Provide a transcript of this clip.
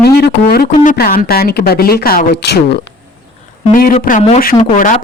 మీరు కోరుకున్న ప్రాంతానికి బదిలీ కావచ్చు. మీరు ప్రమోషన్ కూడా.